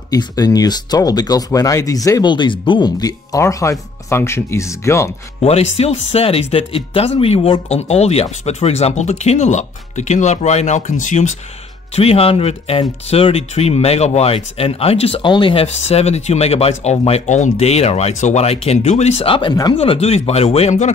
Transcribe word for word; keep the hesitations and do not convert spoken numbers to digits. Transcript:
If in use toggle, because when I disable this, boom, the archive function is gone. What is still sad is that it doesn't really work on all the apps, but for example, the Kindle app. The Kindle app right now consumes three hundred thirty-three megabytes, and I just only have seventy-two megabytes of my own data, right? So what I can do with this app, and I'm gonna do this by the way, I'm gonna